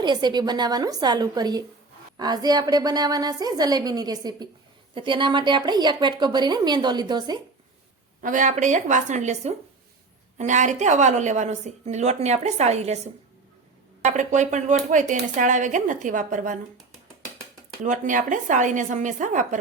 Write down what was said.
Recipe બનાવવાનું ચાલુ કરીએ. આજે આપણે બનાવવાના છે જલેબીની રેસીપી. તો તેના માટે આપણે એક વાટકો ભરીને મેંદો લીધો છે. હવે આપણે એક વાસણ લેશું અને આ રીતે અવાલો લેવાનો છે અને લોટને આપણે સાળી લેશું. આપણે કોઈ પણ લોટ હોય તો એને સાળા વગર નથી વાપરવાનો. લોટને આપણે સાળીને હંમેશા વાપરવાનો.